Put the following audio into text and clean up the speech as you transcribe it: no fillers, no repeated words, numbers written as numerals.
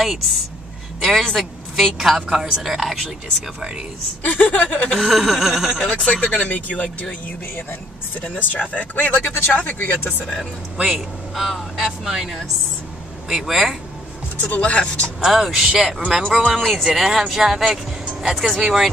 Lights. There is the fake cop cars that are actually disco parties. It looks like they're gonna make you like do a UB and then sit in this traffic. Wait, look at the traffic we get to sit in. Wait. Oh, F minus. Wait, where? To the left. Oh shit, remember when we didn't have traffic? That's because we weren't